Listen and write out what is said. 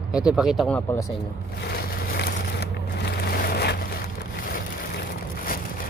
Ito, ipakita ko nga pala sa inyo.